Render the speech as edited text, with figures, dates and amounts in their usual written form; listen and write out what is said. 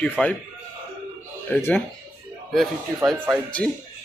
5, এই যে A55 5G।